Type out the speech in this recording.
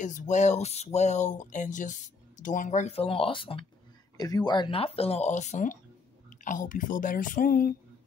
Is well, swell, and just doing great, feeling awesome. If you are not feeling awesome, I hope you feel better soon.